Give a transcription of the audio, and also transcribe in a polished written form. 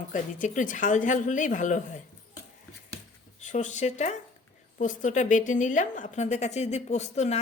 লঙ্কা দিচ্ছি, একটু ঝাল ঝাল হলেই ভালো হয়। সর্ষেটা পোস্তটা বেটে নিলাম। আপনাদের কাছে যদি পোস্ত না